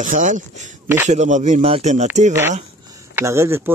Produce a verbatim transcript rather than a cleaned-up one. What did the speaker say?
מי שלא מבין מה האלטרנטיבה, לרדת פה.